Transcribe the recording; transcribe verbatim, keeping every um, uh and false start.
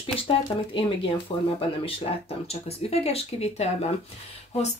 Pistát, amit én még ilyen formában nem is láttam, csak az üveges kivitelben. Hoztam.